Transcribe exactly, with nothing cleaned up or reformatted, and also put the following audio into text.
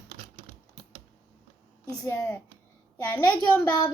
İzle. Ya ne diyorum be abla?